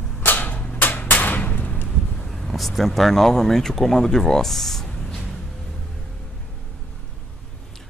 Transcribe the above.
Vamos tentar novamente o comando de voz.